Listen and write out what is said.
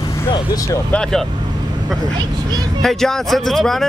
No, this hill. Back up. Hey, John, since it's running,